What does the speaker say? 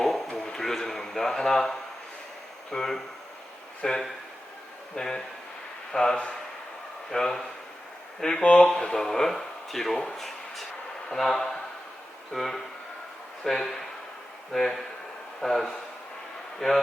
몸을 돌려주는 겁니다. 하나, 둘, 셋, 넷, 다섯, 여섯, 일곱, 여덟. 뒤로. 하나, 둘, 셋, 넷, 다섯, 여섯.